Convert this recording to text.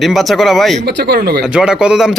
ডিম বাচ্চা করা ভাই? ডিম বাচ্চা করানো ভাই। জোড়াটা কত দাম?